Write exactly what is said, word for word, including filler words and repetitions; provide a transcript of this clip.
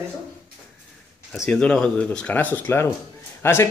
Haciendo los, los canastos, claro. ¿Hace